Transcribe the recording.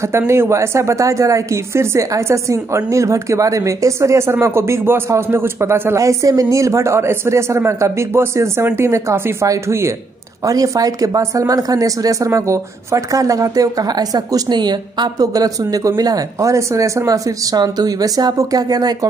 खत्म नहीं हुआ। ऐसा बताया जा रहा है कि फिर से आयशा सिंह और नील भट्ट के बारे में ऐश्वर्या शर्मा को big boss house में कुछ पता चला। ऐसे में नील भट्ट और ऐश्वर्या शर्मा का big boss season 17 में काफी फाइट हुई है और ये फाइट के बाद सलमान खान ने ऐश्वर्या शर्मा को फटकार लगाते हुए कहा, ऐसा कुछ नहीं है, आपको गलत सुनने को मिला है। और ऐश्वर्या शर्मा फिर शांत हुई। वैसे आपको क्या कहना है?